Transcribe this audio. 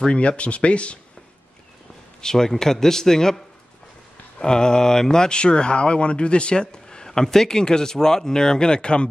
Free me up some space so I can cut this thing up. I'm not sure how I want to do this yet. I'm thinking because it's rotten there, I'm going to come